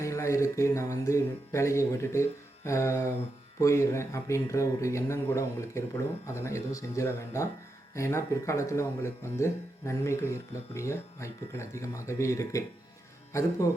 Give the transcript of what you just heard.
இருக்குது, நான் வந்து வேலையை விட்டுட்டு போயிடுறேன் அப்படின்ற ஒரு எண்ணம் கூட உங்களுக்கு ஏற்படும். அதெல்லாம் எதுவும் செஞ்சிட வேண்டாம். ஏன்னா பிற்காலத்தில் உங்களுக்கு வந்து நன்மைகள் ஏற்படக்கூடிய வாய்ப்புகள் அதிகமாகவே இருக்குது. அது போக.